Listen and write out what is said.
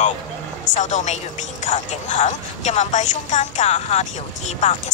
受到美元偏強影響，人民幣中間價下調210。